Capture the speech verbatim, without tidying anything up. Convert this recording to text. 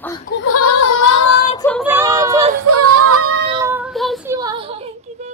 고마워. 고마워. 다시 와.